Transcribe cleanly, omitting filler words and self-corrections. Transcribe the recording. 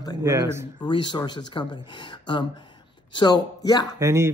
Limited resources company. So, yeah. Any